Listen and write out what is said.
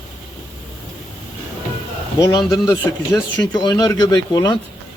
Volandını da sökeceğiz. Çünkü oynar göbek volant.